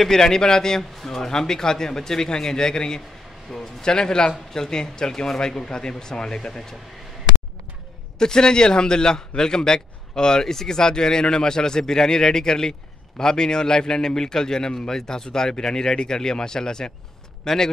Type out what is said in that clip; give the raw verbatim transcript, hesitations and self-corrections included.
बिरयानी बनाते हैं और हम भी खाते हैं, बच्चे भी खाएंगे, एंजॉय करेंगे। तो चलें फ़िलहाल चलते हैं, चल के उमर भाई को उठाते हैं, फिर सामान लेकर आते हैं। चल तो चलें जी, अल्हम्दुलिल्लाह, welcome back. और इसी के साथ जो है ना इन्होंने माशाल्लाह से बिरयानी रेडी कर ली, भाभी ने और लाइफ लाइन ने मिलकर जो है ना धांसूदार बिरयानी रेडी कर लिया माशाल्लाह से। मैंने।